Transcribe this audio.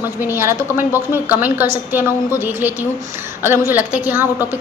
समझ में नहीं आ रहा, तो कमेंट बॉक्स में कमेंट कर सकते हैं, मैं उनको देख लेती हूँ। अगर मुझे लगता है कि हाँ वो टॉपिक।